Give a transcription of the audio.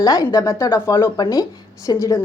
இந்த மெத்தடை ஃபாலோ பண்ணி செஞ்சிடுங்க.